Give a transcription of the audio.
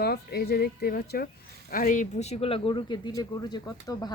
Soft, এই যে দেখতে পাচ্ছ। আর এই ভুসিগুলো গরুকে দিলে গরু যে কত ভালো।